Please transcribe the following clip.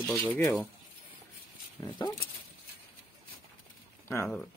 Chyba zagięło. Nie tak? A, dobra.